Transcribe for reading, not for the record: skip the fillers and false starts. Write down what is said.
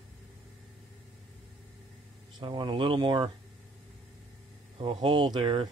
So I want a little more of a hole there.